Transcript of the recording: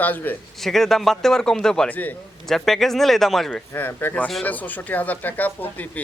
আসবে। সেক্ষেত্রে দাম বাড়তে পারে, কমতেও পারে। জি। যার প্যাকেজ নিলে এই দাম আসবে। হ্যাঁ, প্যাকেজ নিলে 64,000 টাকা প্রতি পিস।